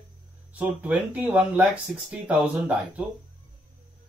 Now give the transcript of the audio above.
So 21,60,000 ಆಯ್ತು.